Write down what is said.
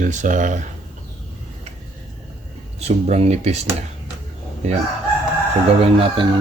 Sa sobrang nipis niya. Ayan. So gawin natin.